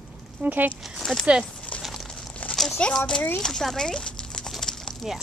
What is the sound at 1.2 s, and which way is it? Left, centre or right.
Speech, centre.